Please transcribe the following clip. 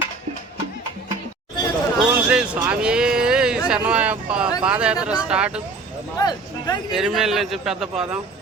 ఓం శ్రీ స్వామి శరణమయ్యప్ప. పాదయాత్ర స్టార్ట్. ఎరుమేలి నుంచి పెద్ద పాదం.